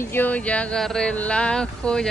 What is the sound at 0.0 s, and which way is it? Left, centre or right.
Speech, centre.